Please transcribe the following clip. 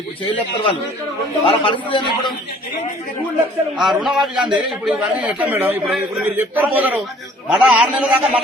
ఇప్పుడు చేయలేస్తారు వాళ్ళు. వాళ్ళ పరిస్థితి ఏంది ఇప్పుడు? ఆ రుణమాఫీ కాంది ఇప్పుడు ఇవన్నీ ఎట్లా మేడం? ఇప్పుడు మీరు చెప్తారు పోతారు, మళ్ళీ 6 నెలల దాకా.